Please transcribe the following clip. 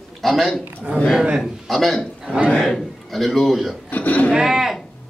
Amen. Amen. Amen. Amen. Alléluia. Amen.